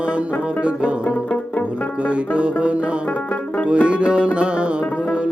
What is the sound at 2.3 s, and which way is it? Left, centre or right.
Music, right.